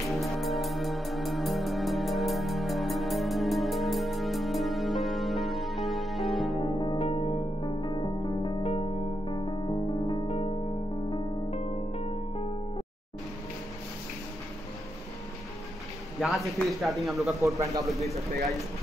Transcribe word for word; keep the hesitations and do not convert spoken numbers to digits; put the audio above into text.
यहाँ से फिर स्टार्टिंग हम लोग का कोट पैंट का आप लोग देख सकते हैं गाइस।